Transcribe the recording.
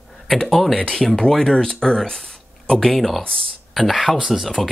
And on it he embroiders earth, Oganos, and the houses of